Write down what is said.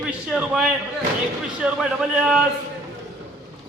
2100 रुपये, 2100 रुपये, double S.